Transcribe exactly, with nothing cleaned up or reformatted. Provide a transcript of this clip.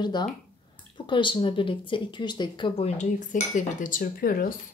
Da bu karışımla birlikte iki üç dakika boyunca yüksek devirde çırpıyoruz.